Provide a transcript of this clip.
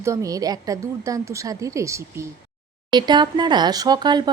দমের একটা দুর্দান্ত স্বাদের রেসিপি। এটা আপনারা সকাল বা